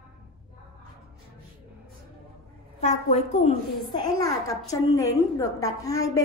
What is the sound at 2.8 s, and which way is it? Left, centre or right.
A woman's voice, left.